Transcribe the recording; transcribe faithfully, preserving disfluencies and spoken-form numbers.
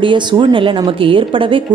சூழ்நிலை நமக்கு ஏற்படவே.